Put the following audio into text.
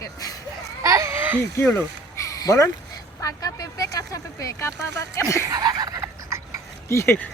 কি কি হলো বলেন? পাকা পেঁপে কাঁচা পেঁপে কাপা পাকা। কি?